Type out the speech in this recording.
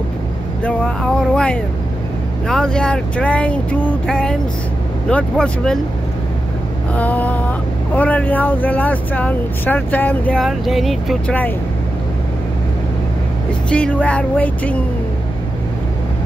Our wire. Now they are trying two times, not possible. Already now the last and third time they need to try. Still we are waiting.